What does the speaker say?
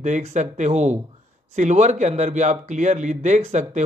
देख सकते हो। सिल्वर के अंदर भी आप क्लियरली देख सकते।